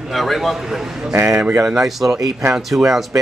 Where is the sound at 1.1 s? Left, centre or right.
Right.